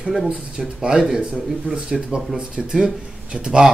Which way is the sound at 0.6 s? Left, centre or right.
Centre.